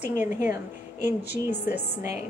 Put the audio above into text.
In Him, in Jesus' name.